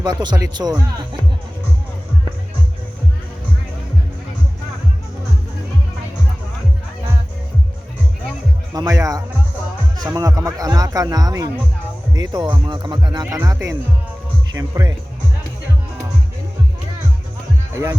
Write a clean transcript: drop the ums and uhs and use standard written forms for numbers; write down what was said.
Bato sa litson. Mamaya sa mga kamag-anakan namin dito, ang mga kamag-anakan natin. Siyempre. Ayan.